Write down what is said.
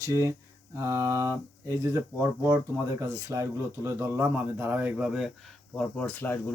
এই যে পরপর তোমাদের কাছে স্লাইডগুলো তুলে ধরলাম, আমি ধারাবাহিকভাবে পরপর স্লাইডগুলো।